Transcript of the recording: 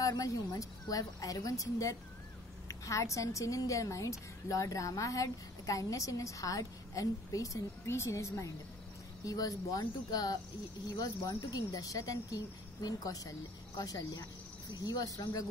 Normal humans who have arrogance in their hearts and sin in their minds, Lord Rama had kindness in his heart and peace in his mind. He was born to King Dashrath and Queen Kaushalya. He was from Raghu.